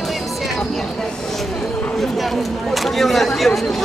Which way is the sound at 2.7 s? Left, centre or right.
Centre.